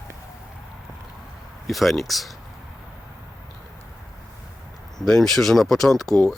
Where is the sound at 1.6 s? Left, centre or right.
Centre.